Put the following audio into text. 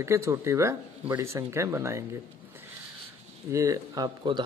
के छोटी व बड़ी संख्याएं बनाएंगे। ये आपको।